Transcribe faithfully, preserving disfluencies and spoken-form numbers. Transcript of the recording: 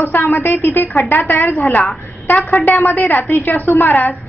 पावसामध्ये तिथे खड्डा तयार झाला. त्या खड्ड्यामध्ये रात्रीच्या सुमारास.